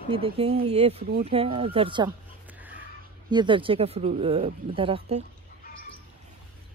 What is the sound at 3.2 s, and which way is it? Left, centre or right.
Speech, centre.